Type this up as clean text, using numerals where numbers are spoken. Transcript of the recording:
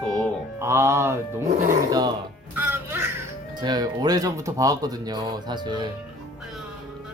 아, 너무 팬입니다. 제가 오래전부터 봐왔거든요, 사실.